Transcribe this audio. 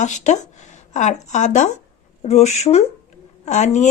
5টা, আর আদা রসুন আর নিয়ে।